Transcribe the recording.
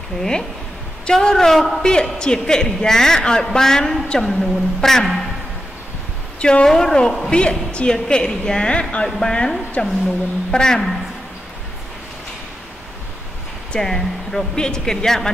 OK ចូលរកពាក្យជាកិរិយាឲ្យបានចំនួន5។ ចូលរកពាក្យជាកិរិយាឲ្យបានចំនួន5។ ចា រកពាក្យជាកិរិយាបាន។